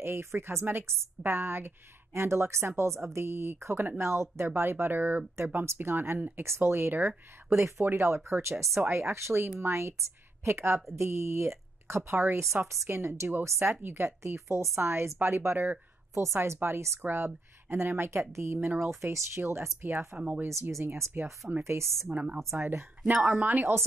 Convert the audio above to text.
A free cosmetics bag and deluxe samples of the coconut melt, their body butter, their Bumps Be Gone, and exfoliator with a $40 purchase. So I actually might pick up the Kopari Soft Skin Duo set. You get the full-size body butter, full-size body scrub, and then I might get the Mineral Face Shield SPF. I'm always using SPF on my face when I'm outside. Now, Armani also